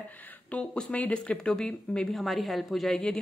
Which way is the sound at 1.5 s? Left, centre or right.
Centre.